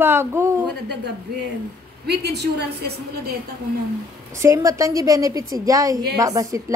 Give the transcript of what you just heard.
Bago. Wala da Gabriel. With insurances mo la deta kunam. Same met lang di benefits idiay. Yes. Babasit.